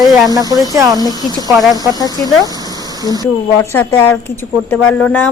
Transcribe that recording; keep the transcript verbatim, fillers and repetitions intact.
রান্না করেছে, অনেক কিছু করার কথা ছিল, কিন্তু বর্ষাতে আর কিছু করতে পারলো না।